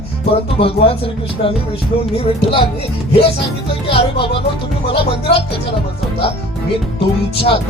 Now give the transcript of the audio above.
परंतु भगवान श्रीकृष्णांनी, विष्णूंनी, विठ्ठलांनी हे सांगितलं की अरे बाबांनो, तुम्ही मला मंदिरात कशाला बसवता? मी तुमच्यात.